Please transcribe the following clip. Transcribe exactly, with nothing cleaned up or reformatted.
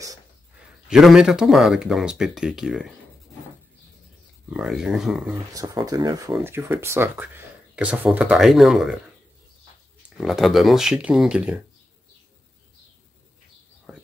Geralmente é a tomada que dá uns P T aqui, velho. Mas só falta a minha fonte que foi pro saco. Porque essa fonte tá reinando, galera. Ela tá dando uns chique-link ali.